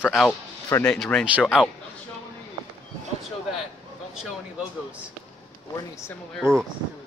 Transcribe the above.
For out for Nate and Jermaine show out. Don't show that. Don't show any logos or any similarities. Ooh.